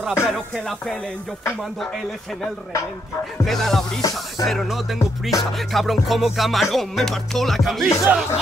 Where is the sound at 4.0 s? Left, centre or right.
Left.